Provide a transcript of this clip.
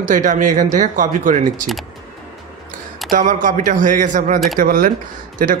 তো এটা আমি এখান থেকে কপি করে নিচ্ছি। তো আমার কপিটা হয়ে গেছে, আপনারা দেখতে পারলেন। তো এটা